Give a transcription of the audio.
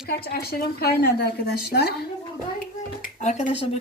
Birkaç aşırım kaynadı arkadaşlar. Arkadaşlar.